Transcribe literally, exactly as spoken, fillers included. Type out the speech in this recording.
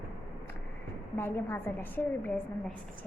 Müəllim hazırlaşır, birazdan dərs keçər.